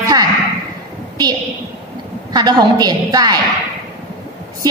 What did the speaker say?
看，它的红点在。